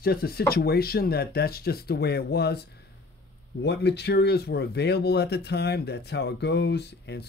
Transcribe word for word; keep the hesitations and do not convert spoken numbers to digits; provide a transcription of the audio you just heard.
Just a situation that that's just the way it was. What materials were available at the time, that's how it goes. And